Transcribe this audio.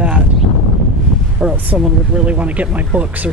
That. Or else someone would really want to get my books or